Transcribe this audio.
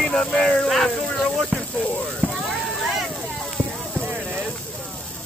Maryland. That's what we were looking for. There it is.